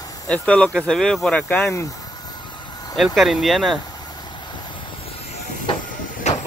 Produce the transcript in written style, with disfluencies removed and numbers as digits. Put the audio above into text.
Esto es lo que se vive por acá en Elkhart, Indiana.